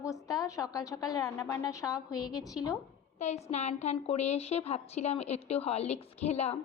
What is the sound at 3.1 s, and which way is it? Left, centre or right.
A woman's voice, left.